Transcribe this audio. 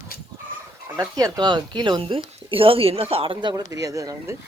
அடர்த்தியாக இருக்கா, கீழே வந்து ஏதாவது என்ன அடைஞ்சா கூட தெரியாது. அதனால் வந்து.